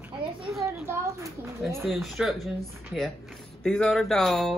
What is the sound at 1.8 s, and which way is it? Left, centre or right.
Speech, centre.